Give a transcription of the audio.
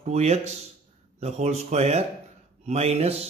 2x the whole square minus.